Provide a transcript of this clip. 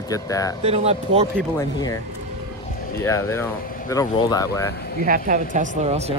Get that. They don't let poor people in here. Yeah, they don't roll that way. You have to have a Tesla or else you're